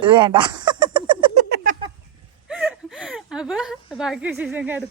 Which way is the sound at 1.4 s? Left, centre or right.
Right.